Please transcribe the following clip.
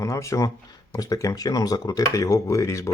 Всього ось таким чином закрутити його в різьбу.